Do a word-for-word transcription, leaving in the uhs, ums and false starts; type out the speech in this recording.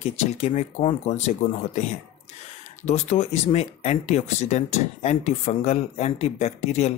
के छिलके में कौन कौन से गुण होते हैं। दोस्तों, इसमें antioxidant, anti fungal, anti bacterial.